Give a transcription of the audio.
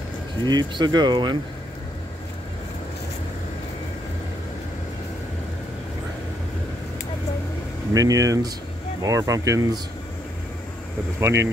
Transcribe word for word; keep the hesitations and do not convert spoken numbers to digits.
Keeps it going. Minions, more pumpkins. Got this Bunyan.